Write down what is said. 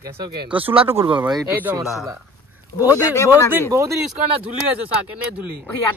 গেছৰ কেন। চোলাটো ক'ত গ'ল আমাৰ? এইটো চোলা। বহুত দিন ইউজ কৰা নাই, ধূলি হৈছে, চা কেনে ধূলি।